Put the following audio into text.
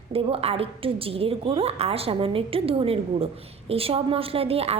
দেবো আর একটু জিরের গুঁড়ো আর সামান্য একটু ধনের গুঁড়ো। এই সব মশলা দিয়ে।